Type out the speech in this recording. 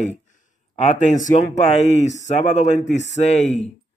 Atención país, sábado 26.